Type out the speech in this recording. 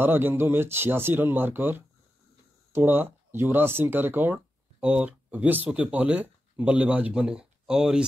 गेंदों में 86 रन मारकर तोड़ा युवराज सिंह का रिकॉर्ड और विश्व के पहले बल्लेबाज बने। और इस।